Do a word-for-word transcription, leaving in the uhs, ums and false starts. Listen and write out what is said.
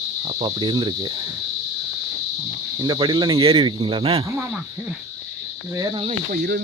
அப்போ அப்படி இருந்திருக்கு. இந்த படியில் நீங்கள் ஏறி இருக்கீங்களாண்ணா? ஆமாம் ஆமாம், இது ஏறினாலும் இப்போ இருபது.